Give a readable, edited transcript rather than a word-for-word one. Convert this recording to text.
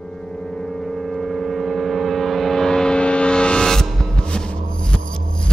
(no speech)